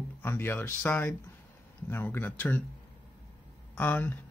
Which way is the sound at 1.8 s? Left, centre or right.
Left.